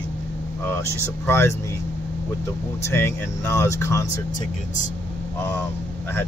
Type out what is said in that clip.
She surprised me with the Wu-Tang and Nas concert tickets. I had